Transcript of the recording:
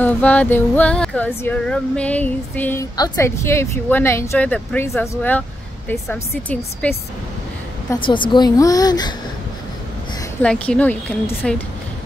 Over the world, 'cause you're amazing. Outside here, if you want to enjoy the breeze as well, there's some sitting space. That's what's going on. Like, you know, you can decide.